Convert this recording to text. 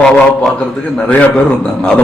அப்பாவா பார்க்கறதுக்கு நிறைய பேர் இருந்தாங்க. அதை.